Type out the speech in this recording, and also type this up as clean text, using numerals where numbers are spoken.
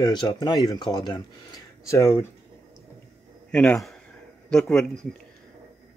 Shows up, and I even called them. So, you know, look what.